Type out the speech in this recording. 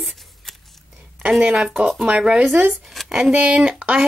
And then I've got my roses, and then I